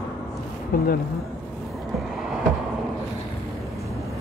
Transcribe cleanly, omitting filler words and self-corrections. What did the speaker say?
Full झालं का?